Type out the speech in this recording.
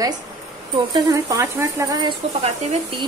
Total हमें 5 minute लगा है इसको पकाते हुए। 3